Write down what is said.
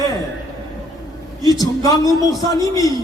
이 전광훈 목사님이.